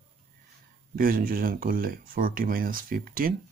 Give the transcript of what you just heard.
বিয়োজন যোজন করলে 40 মাইনাস 15।